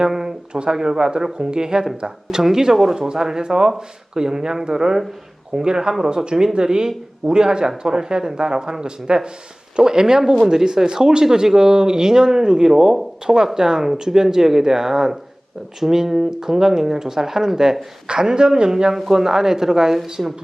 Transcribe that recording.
영향 조사 결과들을 공개해야 됩니다. 정기적으로 조사를 해서 그 영향들을 공개를 함으로써 주민들이 우려하지 않도록 해야 된다라고 하는 것인데 조금 애매한 부분들이 있어요. 서울시도 지금 2년 주기로 소각장 주변 지역에 대한 주민 건강 영향 조사를 하는데 간접 영향권 안에 들어가시는